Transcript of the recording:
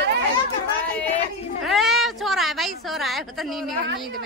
सो रहा है भाई, सो रहा है, वो तो नींद में।